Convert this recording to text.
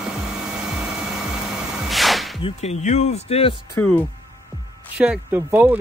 You can use this to check the voltage.